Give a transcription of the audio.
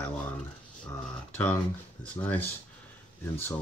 Nylon tongue is nice. Insole.